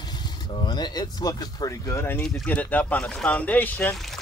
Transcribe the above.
So, and it's looking pretty good. I need to get it up on its foundation.